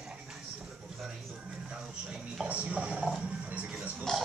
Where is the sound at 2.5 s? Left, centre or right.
Right.